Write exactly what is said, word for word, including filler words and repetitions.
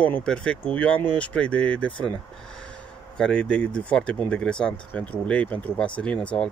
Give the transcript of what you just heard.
Perfect cu, eu am spray de, de frână, care e de, de foarte bun degresant pentru ulei, pentru vaselină sau alte.